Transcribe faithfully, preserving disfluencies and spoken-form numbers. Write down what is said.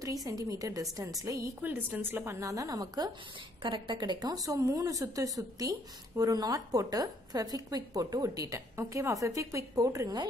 Three centimetre டிஸ்டன்ஸில் equal டிஸ்டன்ஸில் பண்ணாதான் நமக்கு கரெக்டாக கிடைக்கும். ஸோ மூணு சுற்று சுற்றி ஒரு நாட் போட்டு ஃபெவிக்விக் போட்டு ஒட்டிட்டேன். ஓகேவா? ஃபெவிக்விக் போட்டுருங்க.